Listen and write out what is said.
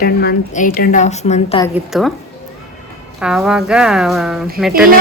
8.5 month ಆಗಿತ್ತು ಆವಾಗ. Maternity.